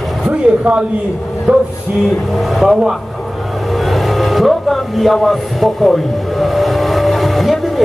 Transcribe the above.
Wyjechali do wsi Bałaka. Droga mijała spokojnie. Jedynie